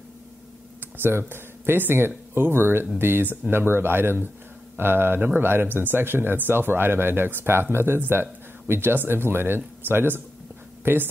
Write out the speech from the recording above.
So pasting it over these number of items in section and cell for item index path methods that we just implemented. So I just pasted.